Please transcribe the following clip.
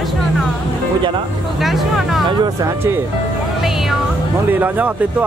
Hu cas no? Kab Zuag xeem dab tsi? Hmoob Lis los nyob qhov twg tuaj?